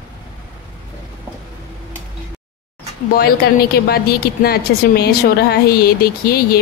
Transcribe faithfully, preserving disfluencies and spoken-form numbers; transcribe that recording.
Boil करने के बाद ये कितना अच्छे से मैश हो रहा है, ये देखिए। ये।